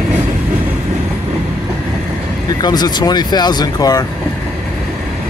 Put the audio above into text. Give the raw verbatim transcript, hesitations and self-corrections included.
Here comes a twenty thousand car.